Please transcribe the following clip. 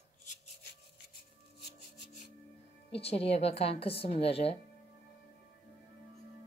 İçeriye bakan kısımları.